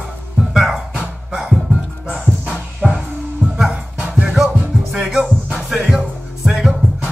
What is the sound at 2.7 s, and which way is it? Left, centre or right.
Music, centre.